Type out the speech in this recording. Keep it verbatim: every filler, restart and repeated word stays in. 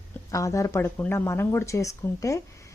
ఆధారపడకుండా మనం కూడా చేసుకుంటే.